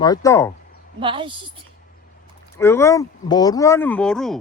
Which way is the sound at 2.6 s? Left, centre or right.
Centre.